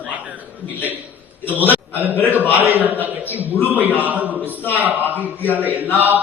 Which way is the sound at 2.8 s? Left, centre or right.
Right.